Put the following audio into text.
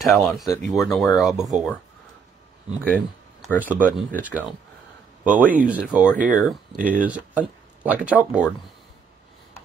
Talents that you weren't aware of before. Okay, press the button, it's gone. What we use it for here is like a chalkboard.